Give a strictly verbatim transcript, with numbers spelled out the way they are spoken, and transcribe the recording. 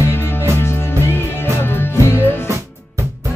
Baby, baby, she's in need of a kiss.